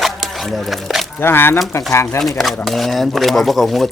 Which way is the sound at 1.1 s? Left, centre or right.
Left.